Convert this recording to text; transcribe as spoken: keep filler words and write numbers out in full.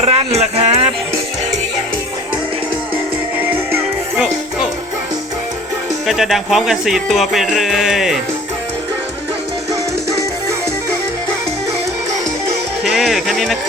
รั่นละครับ โอ้โอ้ ก็จะดังพร้อมกัน สี่ ตัวไปเลย โอเค แค่นี้นะ